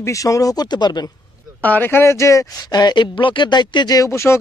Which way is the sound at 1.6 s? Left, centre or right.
Left.